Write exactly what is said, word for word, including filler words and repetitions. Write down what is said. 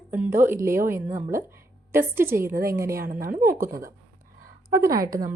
ഉണ്ടോ ഇല്ലയോ എന്ന് നമ്മൾ ടെസ്റ്റ് ചെയ്യുന്നത് എങ്ങനെയാണെന്നാണ് നോക്കുന്നത്. അതിനായിട്ട് നമ്മൾ.